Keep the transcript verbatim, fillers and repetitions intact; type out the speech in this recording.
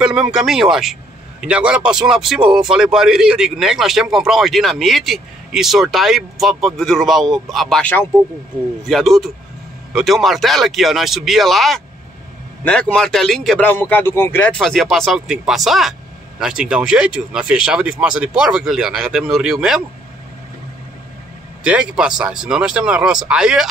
Pelo mesmo caminho, eu acho. E agora passou lá por cima, eu falei para Ariri, eu digo, né, que nós temos que comprar umas dinamite e sortar e derrubar, abaixar um pouco o viaduto. Eu tenho um martelo aqui, ó, nós subia lá, né, com o martelinho, quebrava um bocado do concreto, fazia passar o que tem que passar. Nós tem que dar um jeito, nós fechava de fumaça de porva aquilo ali, ó, nós já temos no rio mesmo. Tem que passar, senão nós estamos na roça. Aí.